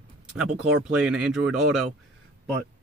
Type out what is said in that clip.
Apple CarPlay and Android Auto, but